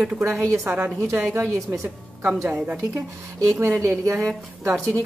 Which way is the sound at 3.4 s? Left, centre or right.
Right.